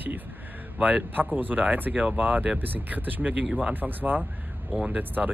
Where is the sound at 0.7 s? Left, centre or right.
Right.